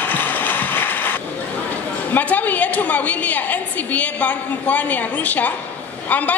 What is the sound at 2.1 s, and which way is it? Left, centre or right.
A woman's voice, left.